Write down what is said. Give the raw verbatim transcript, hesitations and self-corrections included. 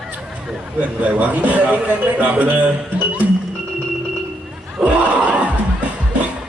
เพื่อนอะไรวะ ทิ้งเลยทิ้งเลย กลับไปเลย